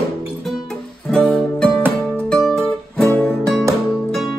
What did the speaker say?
(no speech)